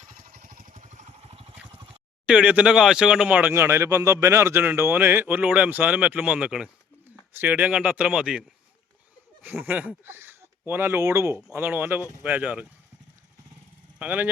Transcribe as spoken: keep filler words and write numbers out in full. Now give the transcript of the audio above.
സ്റ്റേഡിയത്തിന്റെ കാഴ്ച കണ്ട് മടങ്ങുകയാണ്. അതിലിപ്പോൾ എന്താ ബെന അർജുനുണ്ട്. ഓന് ഒരു ലോഡ് എംസാനും മെറ്റലും വന്നിക്കണ്. സ്റ്റേഡിയം കണ്ട അത്ര മതി. ഓനാ ലോഡ് പോവും, അതാണ് ഓന്റെ ബേജാറ്. അങ്ങനെ.